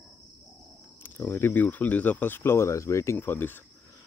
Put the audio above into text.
So very beautiful. This is the first flower. I was waiting for this.